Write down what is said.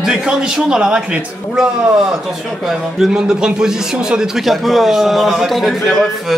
Des cornichons dans la raclette. Oula, attention quand même. Hein. Je lui demande de prendre position sur des trucs un peu tendus. Les refs,